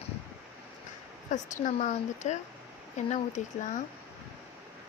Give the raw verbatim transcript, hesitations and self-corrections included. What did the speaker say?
First நம்ம வந்துட்டு எண்ணெய் ஊற்றிக்கலாம்.